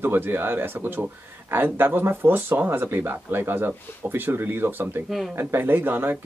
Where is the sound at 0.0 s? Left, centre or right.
Right.